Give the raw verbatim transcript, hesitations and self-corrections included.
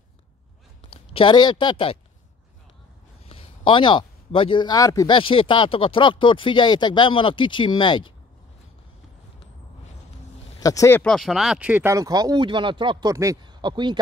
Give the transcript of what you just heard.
Cseréltetek? Anya, vagy Árpi, besétáltok, a traktort figyeljétek, benn van a kicsim, megy. Tehát szép lassan átsétálunk, ha úgy van a traktort még, akkor inkább.